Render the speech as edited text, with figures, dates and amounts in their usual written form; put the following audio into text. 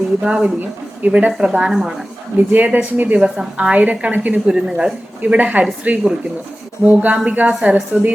ദീപാവലിയും ഇവിടെ പ്രധാനമാണ്. വിജയദശമി ദിവസം ആയിരക്കണക്കിന് കുരുന്നുകൾ ഇവിടെ ഹരിശ്രീ കുറിക്കുന്നു. മൂകാംബിക സരസ്വതി.